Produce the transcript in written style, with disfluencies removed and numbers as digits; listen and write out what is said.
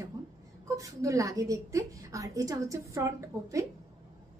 খুব সুন্দর লাগে দেখতে। আর এটা হচ্ছে ফ্রন্ট ওপেন।